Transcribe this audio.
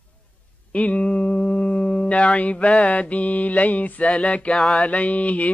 إن عبادي ليس لك عليهم.